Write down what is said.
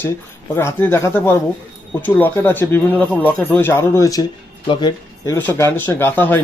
লকেট হাতে নিয়ে দেখাতে পারবো। প্রচুর লকেট আছে, বিভিন্ন রকম লকেট রয়েছে, আরও রয়েছে লকেট। এগুলো সব গ্যারান্টির সঙ্গে গাঁথা হয়।